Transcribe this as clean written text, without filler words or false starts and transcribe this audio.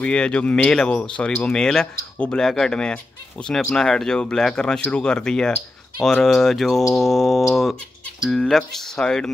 है जो मेल है वो, सॉरी वो मेल है, वो ब्लैक हेड में है, उसने अपना हेड जो ब्लैक करना शुरू कर दिया है। और जो लेफ़्ट साइड।